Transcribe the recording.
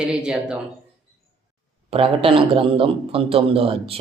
తెలియజేద్దాం. ప్రకటన గ్రంథం 19వ అధ్యాయం.